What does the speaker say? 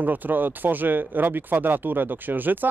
Tworzy, robi kwadraturę do Księżyca.